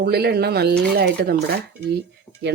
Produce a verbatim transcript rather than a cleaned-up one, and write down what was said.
ഉള്ളിലെണ്ണ നല്ലതായിട്ട് നമ്മുടെ ഈ.